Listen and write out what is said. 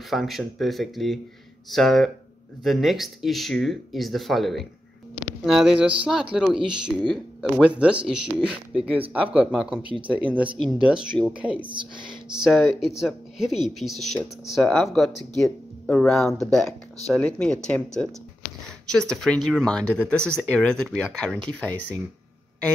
Functioned perfectly. So the next issue is the following. Now there's a slight little issue with this issue because I've got my computer in this industrial case. So it's a heavy piece of shit. So I've got to get around the back. So let me attempt it. Just a friendly reminder that this is the error that we are currently facing.